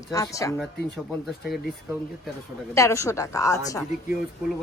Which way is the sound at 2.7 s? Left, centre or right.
Centre.